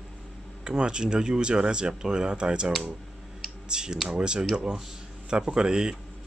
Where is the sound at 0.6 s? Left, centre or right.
Right.